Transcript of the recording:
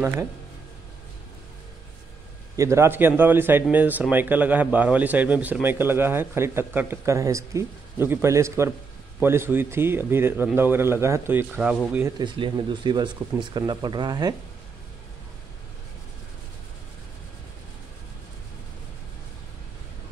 है। ये दराज के अंदर वाली साइड में सनमाइका लगा है, बाहर वाली साइड में भी सनमाइका लगा है। खाली टक्कर टक्कर है इसकी, जो कि पहले इसके बार पॉलिश हुई थी, अभी रंदा वगैरह लगा है तो ये ख़राब हो गई है, तो इसलिए हमें दूसरी बार इसको फिनिश करना पड़ रहा है।